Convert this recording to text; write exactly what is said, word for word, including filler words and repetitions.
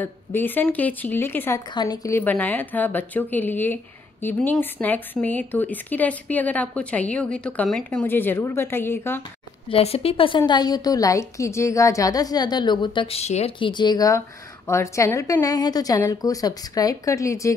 बेसन के चीले के साथ खाने के लिए बनाया था बच्चों के लिए इवनिंग स्नैक्स में। तो इसकी रेसिपी अगर आपको चाहिए होगी तो कमेंट में मुझे ज़रूर बताइएगा। रेसिपी पसंद आई हो तो लाइक कीजिएगा, ज़्यादा से ज़्यादा लोगों तक शेयर कीजिएगा और चैनल पे नए हैं तो चैनल को सब्सक्राइब कर लीजिएगा।